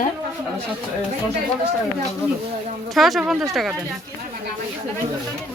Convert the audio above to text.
650 টাকা দেন।